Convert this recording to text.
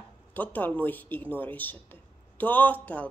Totalno ih ignorišete. Totalno.